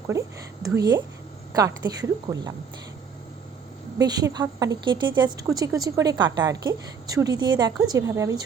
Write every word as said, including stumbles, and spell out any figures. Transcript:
করে ধুয়ে কাটতে শুরু করলাম। বেশিরভাগ মানে কেটে জাস্ট কুচি কুচি করে কাটা আর কি। ছুরি দিয়ে দেখো যেভাবে আমি।